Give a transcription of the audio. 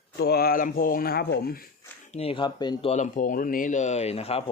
ตัวลำโพงนะครับผม นี่ครับเป็นตัวลำโพงรุ่นนี้เลยนะครับ